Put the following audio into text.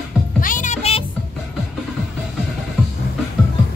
Main habis.